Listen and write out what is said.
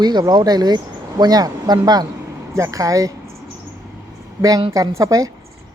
ยกับเราได้เลยบ่ยากบ้านๆอยากขาย แบ่งกันซะไป